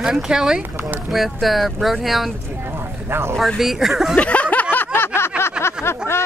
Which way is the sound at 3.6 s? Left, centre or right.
Centre.